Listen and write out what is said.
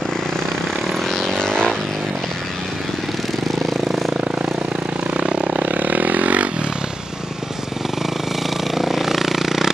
(no speech)